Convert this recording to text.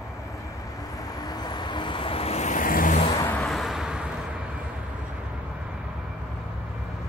(no speech)